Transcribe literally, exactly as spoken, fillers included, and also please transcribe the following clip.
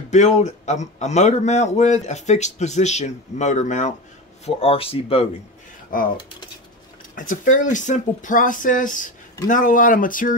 Build a, a motor mount with, a fixed position motor mount for R C boating. Uh, it's a fairly simple process, not a lot of material.